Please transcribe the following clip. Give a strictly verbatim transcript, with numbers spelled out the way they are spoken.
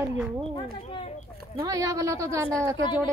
ना या वाला तो जाना के जोड़े।